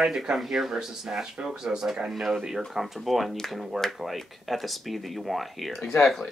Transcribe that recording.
To come here versus Nashville because I was like, I know that you're comfortable and you can work like at the speed that you want here. Exactly.